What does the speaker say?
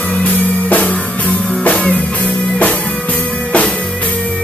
(no speech)